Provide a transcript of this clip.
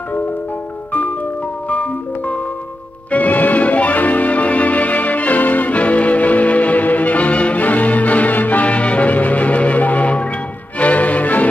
(no speech)